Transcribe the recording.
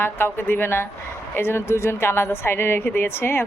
কাউকে দিবে না, এই জন্য দুজনকে আলাদা সাইডে রেখে দিয়েছে।